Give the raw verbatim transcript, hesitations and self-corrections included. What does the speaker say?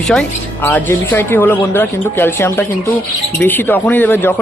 বিষয়। আর যে বিষয়টি হলো বন্ধুরা, কিন্তু ক্যালসিয়ামটা কিন্তু বেশি তখনই দেবে যখন।